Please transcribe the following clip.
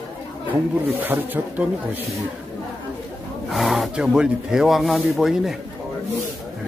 공부를 가르쳤던 곳입니다. 아, 저 멀리 대왕암이 보이네.